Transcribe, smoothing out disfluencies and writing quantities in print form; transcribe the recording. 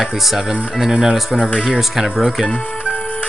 Exactly 7, and then you'll notice one over here is kind of broken.